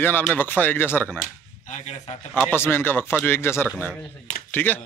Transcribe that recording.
आपने वक्फा एक जैसा रखना है, आपस में इनका वक्फा जो एक जैसा रखना है, ठीक है।